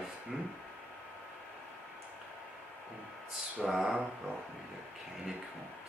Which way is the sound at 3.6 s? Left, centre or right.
Centre.